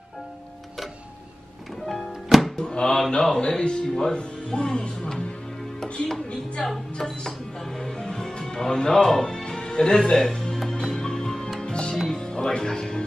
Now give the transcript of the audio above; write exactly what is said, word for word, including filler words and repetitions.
Oh no, maybe she was. 모르는 성함. 김미자 옥자 쓰십니다. Oh no, it isn't. She. Oh my gosh.